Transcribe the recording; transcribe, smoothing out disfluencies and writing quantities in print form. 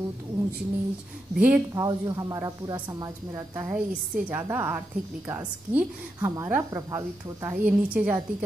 ऊंच नीच भेदभाव जो हमारा पूरा समाज में रहता है, इससे ज़्यादा आर्थिक विकास की हमारा प्रभावित होता है। ये नीचे जाति का।